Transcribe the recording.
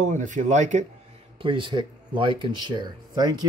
And if you like it, please hit like and share. Thank you.